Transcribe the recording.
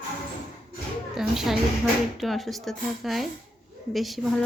তো আমি শারীরিকভাবে একটু অসুস্থ থাকায় বেশি ভালো।